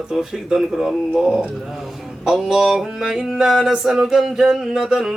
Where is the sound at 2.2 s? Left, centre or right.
Centre.